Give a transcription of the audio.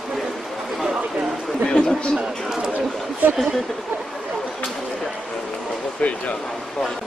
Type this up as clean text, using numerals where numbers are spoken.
没有。我退一下。